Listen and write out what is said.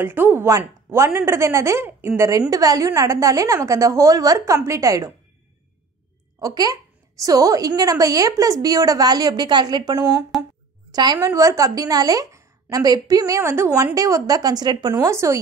To 1. ஒன்னுன்றது என்னது? இந்த ரெண்டு வேல்யூ நடந்தாலே நமக்கு அந்த whole work complete ஆகிடும். ஓகே, ஸோ இங்கே நம்ம ஏ ப்ளஸ் பியோட வேல்யூ எப்படி கால்குலேட் பண்ணுவோம்? Time and work அப்படின்னாலே நம்ம எப்பயுமே வந்து one day work தான் கன்சிடர் பண்ணுவோம். ஸோ.